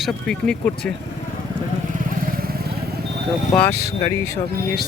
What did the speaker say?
সব পিকনিক করছে, সব বাস গাড়ি সব নিয়ে এসছে।